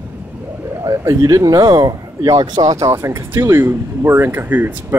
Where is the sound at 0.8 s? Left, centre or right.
Right.